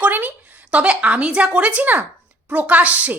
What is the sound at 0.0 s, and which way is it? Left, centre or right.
A woman's voice, right.